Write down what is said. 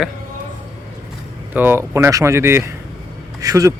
তো কোনো এক সময় যদি সুযোগ।